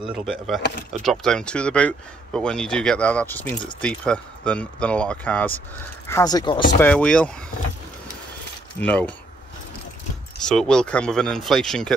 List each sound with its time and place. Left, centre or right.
0.1 s speech: centre
6.8 s speech: centre
8.7 s speech: centre
10.4 s speech: centre